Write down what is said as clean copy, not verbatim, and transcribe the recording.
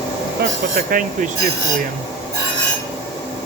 Так потихеньку і шліфуємо.